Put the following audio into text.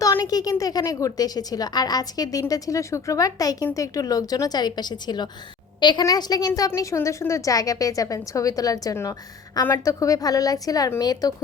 তো অনেকেই কিন্তু এখানে ঘুরতে এসেছিল। আর আজকের দিনটা ছিল শুক্রবার, তাই কিন্তু একটু লোকজনও চারিপাশে ছিল। এখানে আসলে কিন্তু আপনি সুন্দর সুন্দর জায়গা পেয়ে যাবেন ছবি তোলার জন্য। আমার তো খুবই ভালো লাগছিল, আর মেয়ে তো।